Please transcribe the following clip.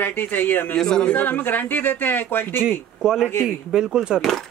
Variety चाहिए हमें, क्योंकि सर हम गारंटी देते हैं क्वालिटी जी, की। क्वालिटी बिल्कुल सर।